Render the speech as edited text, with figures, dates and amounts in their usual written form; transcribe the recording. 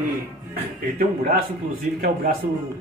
Ele tem um braço, inclusive, que é o braço.